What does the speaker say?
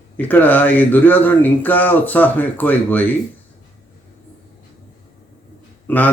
ఇక్కడ ఈ దుర్యోధనుడు ఇంకా ఉత్సాహం ఎక్కువైపోయి నా